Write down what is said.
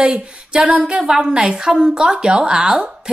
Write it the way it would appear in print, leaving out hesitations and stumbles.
Cho nên cái vong này không có chỗ ở.